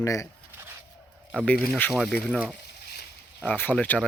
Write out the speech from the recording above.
বিভিন্ন সময় বিভিন্ন ফলের চারা।